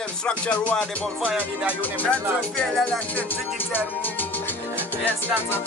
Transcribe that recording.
Structure roi de bonfire di da unit. Tatsopela la digital Mungu. Yes, that's a.